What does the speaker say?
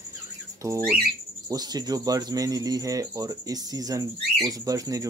तो उससे जो बर्ड्स मैंने ली है और इस सीज़न उस बर्ड्स ने जो